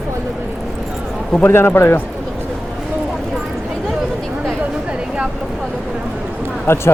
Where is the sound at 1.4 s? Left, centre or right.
Left.